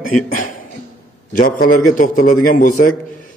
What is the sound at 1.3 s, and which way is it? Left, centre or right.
A man's voice, left.